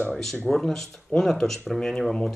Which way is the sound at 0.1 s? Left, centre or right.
Centre.